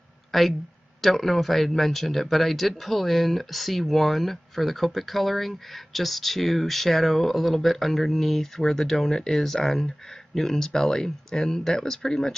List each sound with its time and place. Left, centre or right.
0.3 s speech: centre